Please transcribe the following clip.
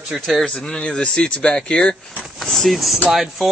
Or tears in any of the seats back here. Seats slide forward.